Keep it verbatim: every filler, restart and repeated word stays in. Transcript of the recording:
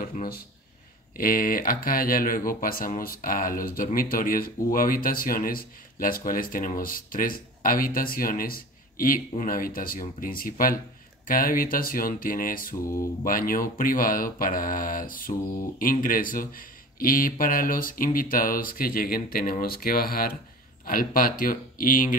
Hornos. Eh, acá ya luego pasamos a los dormitorios u habitaciones, las cuales tenemos tres habitaciones y una habitación principal. Cada habitación tiene su baño privado para su ingreso y para los invitados que lleguen tenemos que bajar al patio y ingresar.